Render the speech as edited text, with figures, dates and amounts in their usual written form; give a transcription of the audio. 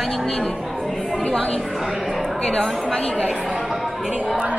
Ini nih. Jadi wangi. Oke, daun kemangi guys. Jadi wangi.